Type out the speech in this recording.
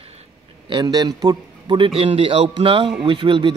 And then put it in the opener, which will be